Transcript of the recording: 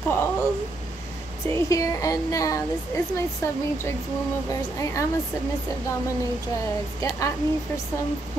Calls to here and now. This is my submatrix womaverse. I am a submissive dominatrix. Get at me for some